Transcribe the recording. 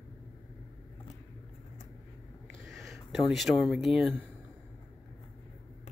Toni Storm again.